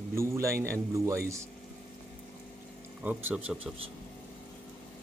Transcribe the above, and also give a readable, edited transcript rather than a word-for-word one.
Blue line and blue eyes. Oops, oops, oops, oops.